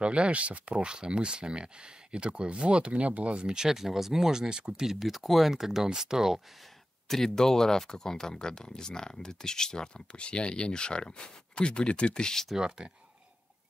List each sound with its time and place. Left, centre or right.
0.0 s speech: right
3.4 s speech: centre
7.1 s speech: centre
12.5 s speech: right